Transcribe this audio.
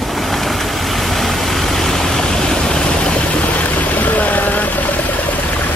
Dua.